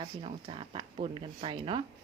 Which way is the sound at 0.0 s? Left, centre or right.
Right.